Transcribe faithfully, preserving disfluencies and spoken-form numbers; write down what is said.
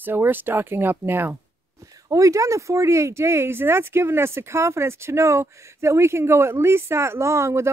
So we're stocking up now. Well, we've done the forty-eight days, and that's given us the confidence to know that we can go at least that long without